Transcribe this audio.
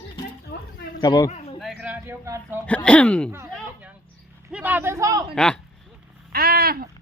ครับผม ในขณะเดียวกันสอง พี่บ่าวเตโซ่ ฮะ อ่า